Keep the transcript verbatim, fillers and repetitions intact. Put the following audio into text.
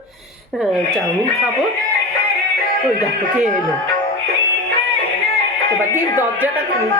হ্যাঁ, চাউমিন খাবো। ওই দেখো কে এলো। এবার গিয়ে দরজাটা খুল।